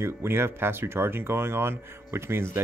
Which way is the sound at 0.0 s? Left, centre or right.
Right.